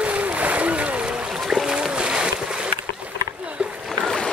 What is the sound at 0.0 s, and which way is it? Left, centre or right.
Splash, right.